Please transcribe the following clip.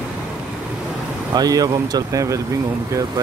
आइए अब हम चलते हैं wellbeing home care.